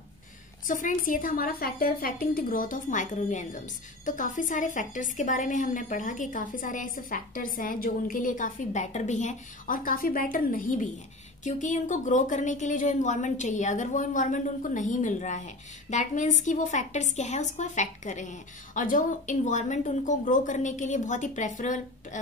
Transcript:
So friends, ये था हमारा factor affecting the growth of microorganisms. तो काफ़ी सारे फैक्टर्स के बारे में हमने पढ़ा कि काफ़ी सारे ऐसे फैक्टर्स हैं जो उनके लिए काफ़ी बेटर भी हैं और काफ़ी बेटर नहीं भी हैं, क्योंकि उनको ग्रो करने के लिए जो इन्वायरमेंट चाहिए, अगर वो इन्वायरमेंट उनको नहीं मिल रहा है, that means कि वो फैक्टर्स क्या है उसको अफेक्ट कर रहे हैं। और जो इन्वायरमेंट उनको ग्रो करने के लिए बहुत ही प्रेफरेबल।